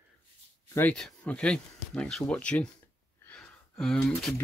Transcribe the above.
Great, okay, thanks for watching. It's a